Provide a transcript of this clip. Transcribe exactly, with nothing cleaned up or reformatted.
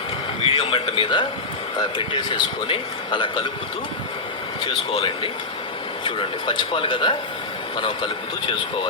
Medium మంట మీద పెట్టేసేసుకొని అలా కలుపుతూ చేసుకోవాలండి. చూడండి, పచ్చిపాలు కదా, మనం కలుపుతూ చేసుకోవాలి.